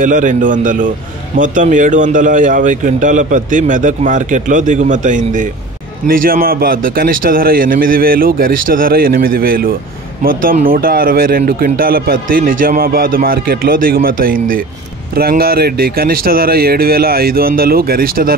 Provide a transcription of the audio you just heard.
200. మొత్తం 750 క్వింటాల పత్తి మెదక్ మార్కెట్లో దిగుమతయింది. నిజామాబాద్ కనిష్ట ధర 8,000, గరిష్ట ధర 8,000. మొత్తం 162 క్వింటాల పత్తి నిజామాబాద్ మార్కెట్లో దిగుమతయింది. రంగారెడ్డి కనిష్ట ధర 7,500, గరిష్ట ధర.